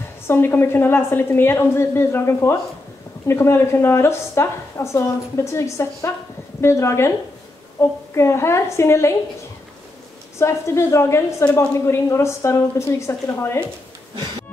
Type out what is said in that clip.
Som ni kommer kunna läsa lite mer om bidragen på. Ni kommer även kunna rösta, alltså betygsätta bidragen. Och här ser ni en länk. Så efter bidragen så är det bara att ni går in och röstar och betygsätter och har er.